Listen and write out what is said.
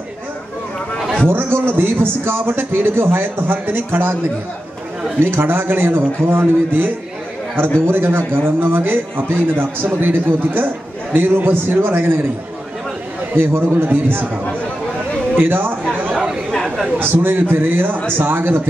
හොරගොල්ල දීපසිකාවට ක්‍රීඩකයෝ 6-7 දෙනෙක් කඩාගෙන ගියා. මේ කඩාගෙන යන වකවානුවේදී අර දෝරේ ගඟක් ගලනවා වගේ අපේ ඉන්න දක්ෂම ක්‍රීඩකයෝ ටික නිරූප සිල්වා රැගෙන ගියා. ඒ හොරගොල්ල දීපසිකාව. එදා සුනිල් පෙරේරා, සාගර.